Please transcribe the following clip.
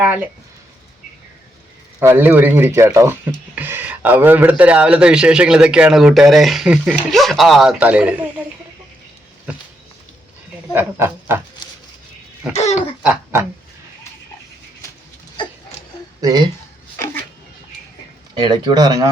കാല്. വള്ളി ഒരുങ്ങിയിരിക്കാട്ടോ. അപ്പൊ ഇവിടുത്തെ രാവിലത്തെ വിശേഷങ്ങൾ ഇതൊക്കെയാണ് കൂട്ടുകാരെ. ആ തലയിൽ ഇടയ്ക്കൂടെ ഇറങ്ങാൻ.